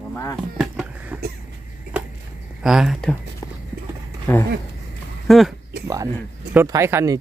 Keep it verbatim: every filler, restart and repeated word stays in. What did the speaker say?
มา อ่าเถอะ อ่า ฮึบานรถไผคันนี้